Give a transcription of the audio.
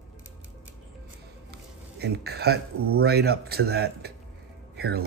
And cut right up to that hairline.